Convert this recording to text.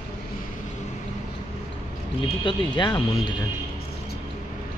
নিবি তো তুই যা মন্দিরে।